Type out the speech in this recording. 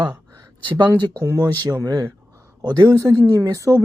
지방직 공무원 시험을 어대훈 선생님의 수업을